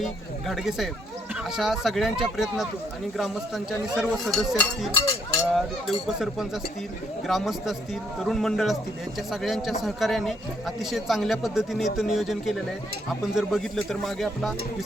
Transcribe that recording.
घाडगे साहेब अशा सगळ्यांच्या प्रयत्नातून आणि ग्रामस्थांच्या आणि सर्व सदस्य असतील, तिथले उपसरपंच असतील, ग्रामस्थ असतील, तरुण मंडळ असतील, यांच्या सगळ्यांच्या सहकार्याने अतिशय चांगल्या पद्धतीने इथं नियोजन केलेलं आहे. आपण जर बघितलं तर मागे आपला.